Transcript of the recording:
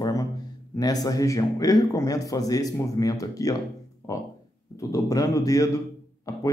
Forma nessa região. Eu recomendo fazer esse movimento aqui, ó. Ó, eu tô dobrando o dedo, apoiando.